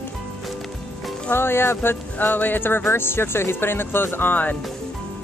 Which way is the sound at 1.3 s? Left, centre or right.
Left.